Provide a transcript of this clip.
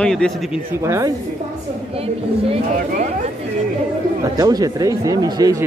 Desse de R$ 25? Até o G3, MG e